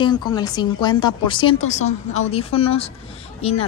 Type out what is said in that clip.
Con el 50% son audífonos inalámbricos.